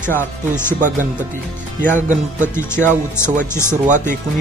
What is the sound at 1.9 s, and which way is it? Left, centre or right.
Speech, right.